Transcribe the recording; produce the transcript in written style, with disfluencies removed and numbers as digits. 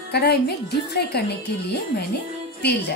कढ़ाई में deep fry करने के लिए मैंने तेल डाला।